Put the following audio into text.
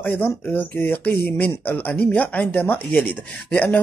أيضا يقيه من الأنيميا عندما يلد، لأنه.